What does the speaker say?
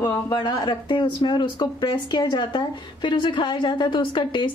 वड़ा रखते हैं उसमें और उसको प्रेस किया जाता है, फिर उसे खाया जाता है, तो उसका टेस्ट।